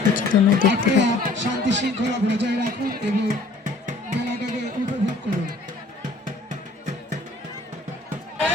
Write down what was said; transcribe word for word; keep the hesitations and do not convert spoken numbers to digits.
করছি তোমরা দেখতে পারো। শান্তি শৃঙ্খলা বজায় রাখুন এবং মেলাটাকে উপভোগ করুন।